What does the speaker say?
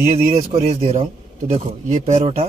धीरे धीरे इसको रेस दे रहा हूँ। तो देखो ये पैर उठा।